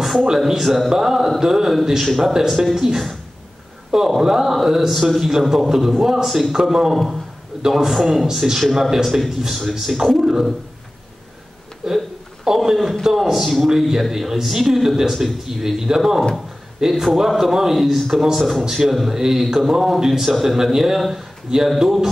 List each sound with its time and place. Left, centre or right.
0.4 s a man's voice: centre
4.2 s a man's voice: centre
11.8 s a man's voice: centre